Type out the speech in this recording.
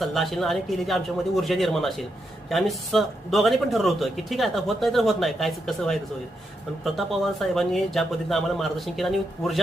सल्ला असेल आणि केली की आमच्यामध्ये ऊर्जा निर्माण असेल की आम्ही दोघांनी पण ठरवलं होतं की ठीक आहे, आता होत नाही तर होत नाही, काय कसं व्हायचं तसं होईल. पण प्रताप पवार साहेबांनी ज्या पद्धतीने आम्हाला मार्गदर्शन केलं आणि ऊर्जा.